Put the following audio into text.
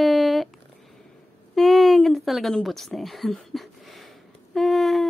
Eh, ganda talaga ng boots na yan. Eh.